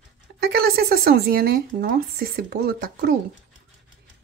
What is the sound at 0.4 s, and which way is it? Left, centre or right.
Speech, right.